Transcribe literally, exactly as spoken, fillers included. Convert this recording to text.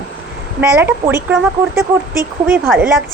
মেলাটা পরিক্রমা করতে করতে খুবই ভালো লাগছে।